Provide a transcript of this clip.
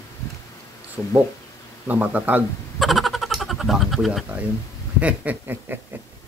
Subok na matatag. Bangko yata yun.